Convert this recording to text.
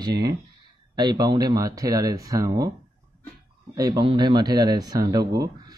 ရင်အဲ့ပေါင်းထဲမှာထည့်ထားတဲ့ဆန်ကိုအဲ့ပေါင်းထဲမှာထည့်ထားတဲ့ဆန်တုပ်ကို။